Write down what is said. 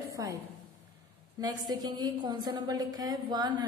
5। Next देखेंगे कौन सा नंबर लिखा है,